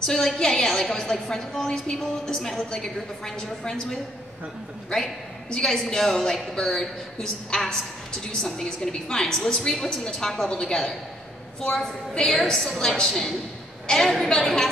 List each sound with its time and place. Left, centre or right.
0.0 s a woman's voice: centre
4.8 s a woman's voice: centre